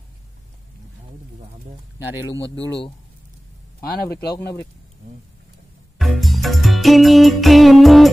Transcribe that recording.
Nyari lumut dulu. Mana Brik laukna, Brik? Kini kini.